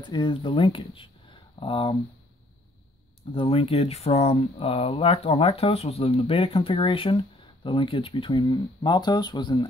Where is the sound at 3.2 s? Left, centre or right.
Left.